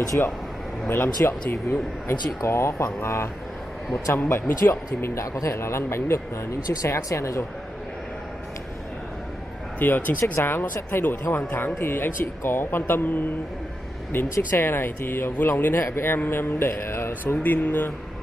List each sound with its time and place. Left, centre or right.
0.2 s speech: left
4.3 s speech: left
9.8 s speech: left
17.4 s speech: left